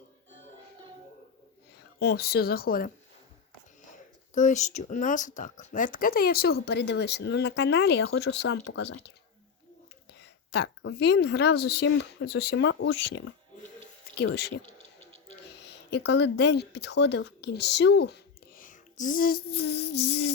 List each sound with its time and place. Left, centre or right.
2.0 s speech: left
4.4 s speech: left
10.2 s a woman's voice: left
14.3 s speech: left
15.9 s speech: left